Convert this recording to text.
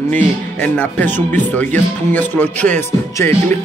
Να πέσουν πιστογιές, πουνιές, κλωτσές και.